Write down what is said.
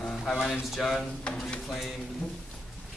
Hi, my name's John. I'm going to be playing.